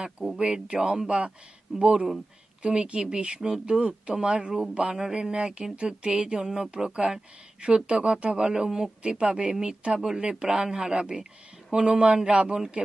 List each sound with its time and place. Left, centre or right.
0.4 s speech: right
6.4 s speech: centre